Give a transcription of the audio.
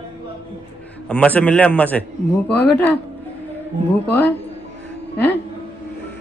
अम्मा से मिलने, अम्मा से। भूख हो बेटा, भूख हो हैं?